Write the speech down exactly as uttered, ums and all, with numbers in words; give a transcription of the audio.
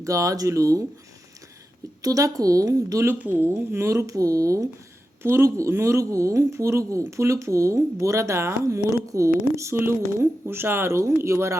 గాజులు, తుదకు, దులుపు, నురుపు, పురుగు, నురుగు, పురుగు, పులుపు, బురద, మురుకు, సులువు, హుషారు, యువరా.